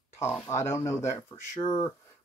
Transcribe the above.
top. I don't know that for sure,